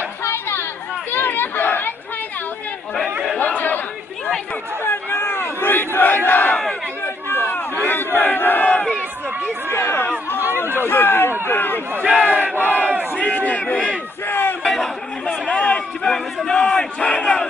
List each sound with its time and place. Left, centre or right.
0.2 s chatter: left
1.1 s chatter: left
3.3 s chatter: left
4.8 s battle cry: left
9.7 s chatter: left
10.9 s a sound: left
12.2 s battle cry: left
13.5 s a sound: left
14.6 s a sound: centre
15.4 s run: left
16.4 s battle cry: centre
17.0 s battle cry: left